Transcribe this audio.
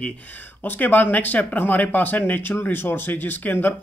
उसके बाद next chapter हमारे पास है नेचुरल रिसोर्सेज, जिसके अंदर।